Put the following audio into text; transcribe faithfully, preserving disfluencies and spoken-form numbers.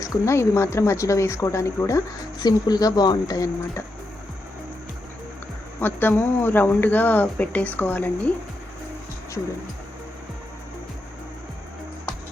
వేసుకున్నా ఇవి మాత్రం మధ్యలో వేసుకోవడానికి కూడా సింపుల్గా బాగుంటాయి అన్నమాట. మొత్తము రౌండ్గా పెట్టేసుకోవాలండి. చూడండి.